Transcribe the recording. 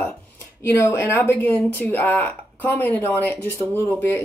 You know, and I commented on it just a little bit.